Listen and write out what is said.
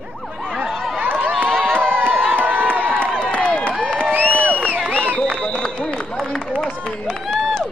Goal by number 3, Maggie Gillespie.